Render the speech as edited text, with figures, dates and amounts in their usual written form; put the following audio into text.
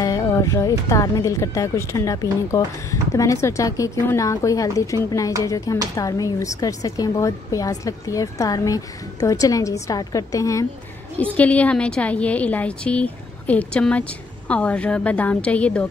और इफ्तार में दिल करता है कुछ ठंडा पीने को, तो मैंने सोचा कि क्यों ना कोई हेल्दी ड्रिंक बनाई जाए जो कि हम इफ्तार में यूज़ कर सकें। बहुत प्यास लगती है इफ्तार में। तो चलें जी स्टार्ट करते हैं। इसके लिए हमें चाहिए इलायची 1 चम्मच और बादाम चाहिए 2।